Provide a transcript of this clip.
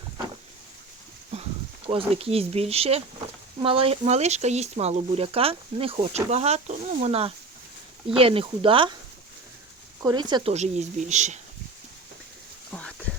Козлик їсть більше. Малишка їсть мало буряка, не хоче багато. Ну, вона є не худа, кориця теж їсть більше. От.